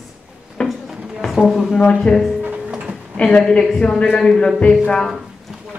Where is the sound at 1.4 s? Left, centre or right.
Centre.